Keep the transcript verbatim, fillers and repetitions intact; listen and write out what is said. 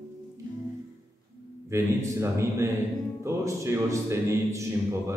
Veniți la mine toți cei osteniți și împovărați,